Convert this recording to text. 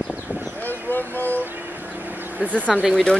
There's one more. This is something we don't